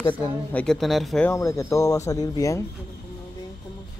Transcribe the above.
Hay que tener fe, hombre, que todo va a salir bien.